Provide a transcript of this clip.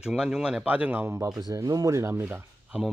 중간중간에 빠진 거 한번 봐보세요. 눈물이 납니다. 한번.